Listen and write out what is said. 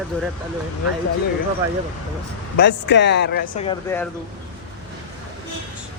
जोरात चालू आहे. आईची कृपा पाहिजे फक्त बस. बस काय यार, कसं करते यार तू?